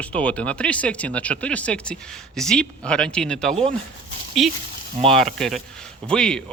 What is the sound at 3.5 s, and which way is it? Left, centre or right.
Speech, right.